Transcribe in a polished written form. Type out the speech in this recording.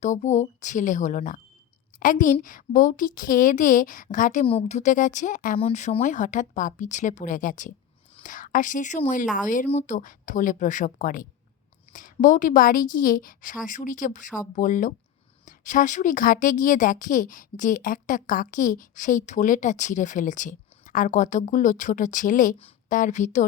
তবুও ছেলে হলো না। একদিন বউটি খেয়ে দেয়ে ঘাটে মুখ ধুতে গেছে, এমন সময় হঠাৎ পা পিছলে পড়ে গেছে, আর সে সময় লাউয়ের মতো থলে প্রসব করে। বউটি বাড়ি গিয়ে শাশুড়িকে সব বলল। শাশুড়ি ঘাটে গিয়ে দেখে যে একটা কাকে সেই থলেটা ছিঁড়ে ফেলেছে, আর কতকগুলো ছোট ছেলে তার ভিতর।